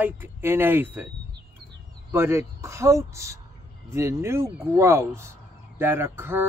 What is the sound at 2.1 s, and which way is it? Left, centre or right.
Speech, centre.